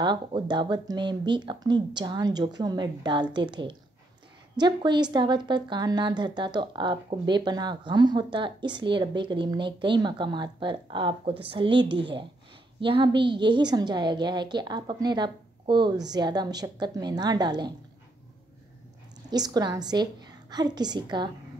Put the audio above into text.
और दावत में भी अपनी जान जोखिम में डालते थे। जब कोई इस दावत पर कान ना धरता तो आपको बेपनाह गम होता, इसलिए रब करीम ने कई मकामात पर आपको तसल्ली दी है। यहाँ भी यही समझाया गया है कि आप अपने रब को ज़्यादा मशक्क़त में ना डालें। इस कुरान से हर किसी का।